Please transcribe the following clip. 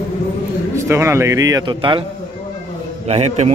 Esto es una alegría total. La gente muy